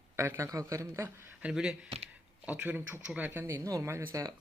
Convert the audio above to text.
Erken kalkarım da hani böyle atıyorum çok çok erken değil. Normal mesela.